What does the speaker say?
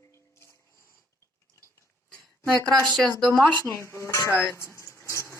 Найкраще з домашньої виходить.